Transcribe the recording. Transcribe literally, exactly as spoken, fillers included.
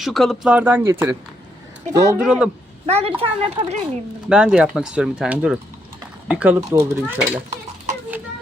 Şu kalıplardan getirin. Bir tane- Dolduralım. Ben de bir tane yapabilir miyim bunu? Ben de yapmak istiyorum bir tane. Durun. Bir kalıp doldurayım şöyle.